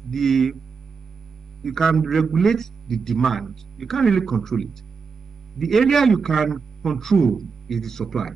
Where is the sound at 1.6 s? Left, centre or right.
Centre.